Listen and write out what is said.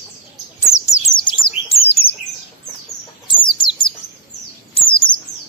(no speech)